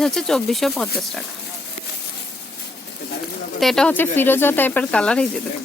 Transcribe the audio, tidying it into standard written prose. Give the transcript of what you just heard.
হচ্ছে 2450 টাকা। তো এটা হচ্ছে ফিরোজা টাইপের কালার, এই যে দেখুন।